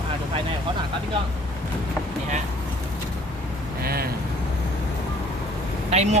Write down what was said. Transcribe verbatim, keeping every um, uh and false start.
อ่าดูภายในของเขาหน่อยครับพี่ก้อง นี่ฮะ อ่า ใส่หมวก